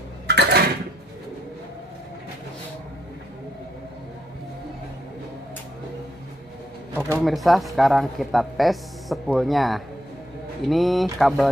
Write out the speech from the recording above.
Oke pemirsa, sekarang kita tes spoolnya. Ini kabel.